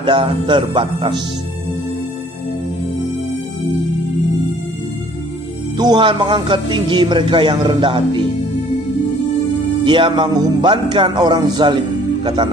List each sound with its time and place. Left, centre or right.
0.0 s a man's voice: centre
5.8 s a man's voice: centre
9.8 s a man's voice: centre